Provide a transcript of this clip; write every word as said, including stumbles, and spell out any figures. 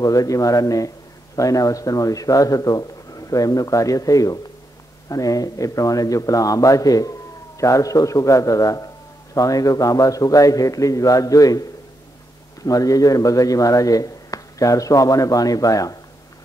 ભગતજી મહારાજને સ્વામીના વચનમાં વિશ્વાસ હતો તો એમનું કાર્ય થઈ ગયું. અને એ પ્રમાણે જો પેલા આંબા છે ચારસો સુકાતા હતા, સ્વામીએ કહ્યું કે આંબા સુકાય છે એટલી જ વાત જોઈ મરજી જોઈને ભગતજી મહારાજે ચારસો આંબાને પાણી પાયા.